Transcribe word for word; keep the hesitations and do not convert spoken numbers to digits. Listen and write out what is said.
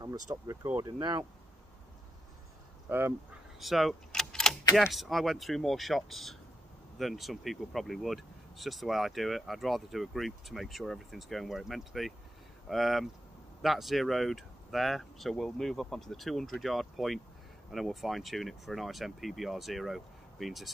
I'm gonna stop recording now. Um, so, yes, I went through more shots than some people probably would. It's just the way I do it. I'd rather do a group to make sure everything's going where it meant to be. Um, that zeroed there, so we'll move up onto the two hundred yard point and then we'll fine tune it for a nice M P B R zero. Means this.